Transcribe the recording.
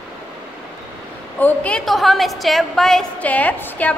okay, तो हम step by steps क्या